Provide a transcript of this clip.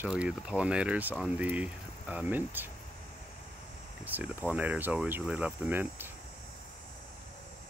Show you the pollinators on the mint. You can see the pollinators always really love the mint.